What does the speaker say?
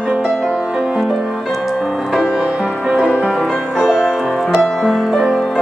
(no speech)